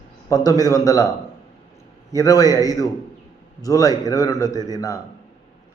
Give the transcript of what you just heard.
1925 July 22వ తేదీన.